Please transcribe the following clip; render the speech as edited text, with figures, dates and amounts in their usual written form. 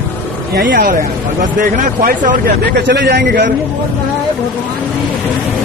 यहीं आ रहे हैं और बस देखना ख्वाहिश है और क्या, देख कर चले जाएंगे घर। बोल रहा है भगवान।